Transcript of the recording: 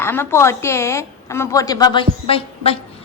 അമ്മ പോട്ടെ, അമ്മ പോട്ടെ. Bye bye bye.